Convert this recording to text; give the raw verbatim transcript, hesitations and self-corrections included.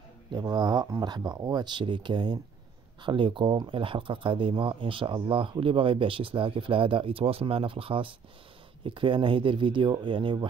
اللي بغاها مرحبا. وهادشي اللي كاين، خليكم إلى حلقة قادمة ان شاء الله. واللي باغي يبيع شي سلعه كيف العادة يتواصل معنا في الخاص، يكفي انه يدير فيديو يعني.